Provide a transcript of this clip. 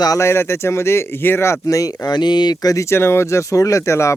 चालायला त्याच्यामध्ये हे राहत नाही. आणि कधीच्या नावात जर सोडलं त्याला.